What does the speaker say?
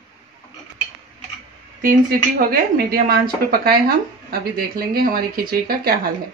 3 सीटी हो गए, मीडियम आंच पे पकाए हम। अभी देख लेंगे हमारी खिचड़ी का क्या हाल है।